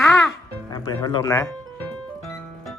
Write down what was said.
เปิดพัดลมนะ